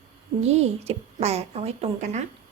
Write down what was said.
28เอาไว้ตรงกันนะ